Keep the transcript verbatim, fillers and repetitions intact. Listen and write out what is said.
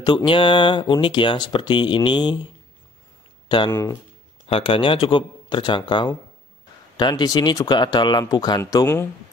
Bentuknya unik ya, seperti ini, dan harganya cukup terjangkau. Dan di sini juga ada lampu gantung.